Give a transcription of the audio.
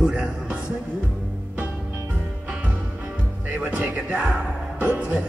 Down singing. They were taking down the town.